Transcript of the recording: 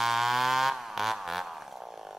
(no speech)